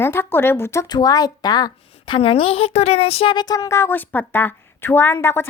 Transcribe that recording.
탁구를 무척 좋아했다. 당연히 헥토르는 시합에 참가하고 싶었다. 좋아한다고.